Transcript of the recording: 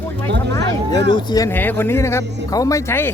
เดี๋ยวดูเซียนแหคนนี้นะครับ เขาไม่ใช้